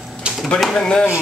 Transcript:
But even then,